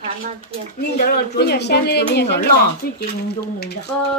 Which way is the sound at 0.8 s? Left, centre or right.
Left.